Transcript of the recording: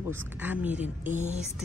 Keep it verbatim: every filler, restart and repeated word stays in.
Ah, miren, este.